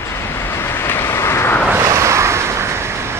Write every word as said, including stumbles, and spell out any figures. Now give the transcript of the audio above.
(no speech)